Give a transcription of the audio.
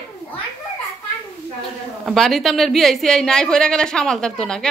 বাড়িতে আপনার বিয়ে আইসি নাই ফইরা গেলে সামাল তার তো না।